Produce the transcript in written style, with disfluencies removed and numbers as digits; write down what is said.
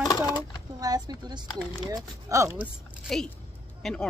Myself the last week of the school year. Oh, it's 8 in Orange.